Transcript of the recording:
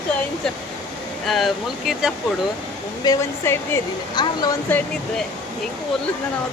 ಇಂಚ ಮುಲ್ಕಿ ಜಪ್ಪುಡು ಉಂಬೆ ಒಂಜಿ ಸೈಡ್ ದೇದಿನಿ, ಆರ್ಲ ಒಂದ್ ಸೈಡ್ ನಿದ್ರೆ ಎಂಕ್ ಒಲ್ಲು.